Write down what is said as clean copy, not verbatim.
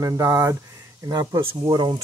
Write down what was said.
And dyed, and I put some wood on